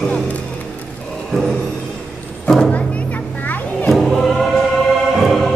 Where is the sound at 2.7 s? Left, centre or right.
Left.